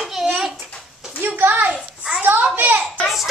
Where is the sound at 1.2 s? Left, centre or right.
Right.